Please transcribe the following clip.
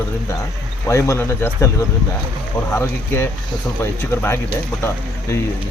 ಇರೋದ್ರಿಂದ, ವಾಯುಮಾಲಿನ್ಯ ಜಾಸ್ತಿ ಅಲ್ಲಿರೋದ್ರಿಂದ ಅವ್ರ ಆರೋಗ್ಯಕ್ಕೆ ಸ್ವಲ್ಪ ಹೆಚ್ಚು ಕಡಿಮೆ ಆಗಿದೆ. ಬಟ್ ಈ.